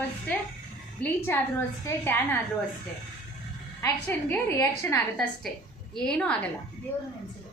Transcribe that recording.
ಅಷ್ಟೇ, ಬ್ಲೀಚ್ ಆದರೂ ಅಷ್ಟೇ, ಟ್ಯಾನ್ ಆದರೂ ಅಷ್ಟೇ, ಆ್ಯಕ್ಷನ್ಗೆ ರಿಯಾಕ್ಷನ್ ಆಗುತ್ತೆ ಅಷ್ಟೇ, ಏನೂ ಆಗಲ್ಲ. ದೇವ್ರ.